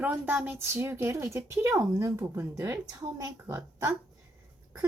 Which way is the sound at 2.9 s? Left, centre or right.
Right.